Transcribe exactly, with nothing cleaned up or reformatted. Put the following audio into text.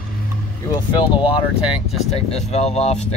You will fill the water tank. Just take this valve off, stick